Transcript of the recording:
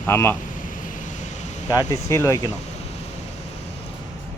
ஆமாம், காட்டி சீல் வைக்கணும்.